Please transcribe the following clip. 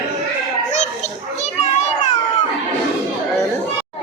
काय झालं?